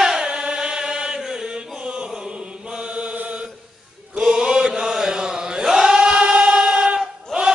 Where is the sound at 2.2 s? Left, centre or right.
Right.